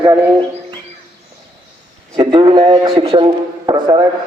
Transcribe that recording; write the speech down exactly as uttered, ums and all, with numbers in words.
ठिकाणी सिद्धिविनायक शिक्षण प्रसारक.